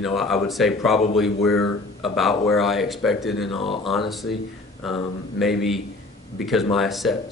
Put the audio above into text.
I would say probably we're about where I expected in all honesty. Maybe because my